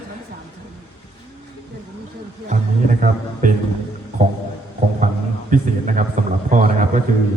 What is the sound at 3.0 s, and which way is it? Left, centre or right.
Speech, right.